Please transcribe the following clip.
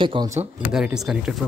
Check also whether it is connected from.